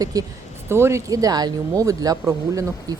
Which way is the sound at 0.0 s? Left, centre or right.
Right.